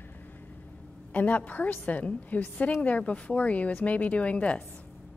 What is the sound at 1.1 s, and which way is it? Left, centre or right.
A woman's voice, left.